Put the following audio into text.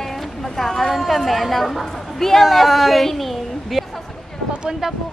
Magkakaroon kami ng BLS training. Papunta po.